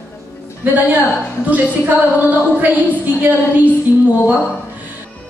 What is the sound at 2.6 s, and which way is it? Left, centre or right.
A woman's voice, right.